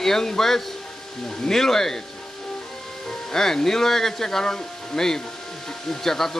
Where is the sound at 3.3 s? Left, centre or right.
Centre.